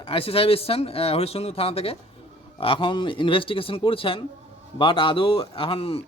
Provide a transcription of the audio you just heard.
আইসি সাহেব এসছেন হরিশ্চন্দ্র থানা থেকে, এখন ইনভেস্টিগেশন করছেন, বাট আদৌ এখন।